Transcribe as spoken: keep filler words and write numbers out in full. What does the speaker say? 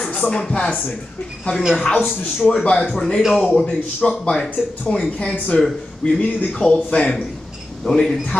Of someone passing, having their house destroyed by a tornado or being struck by a tiptoeing cancer, we immediately called family, donated time.